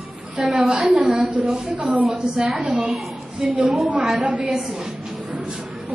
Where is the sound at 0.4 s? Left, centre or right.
Centre.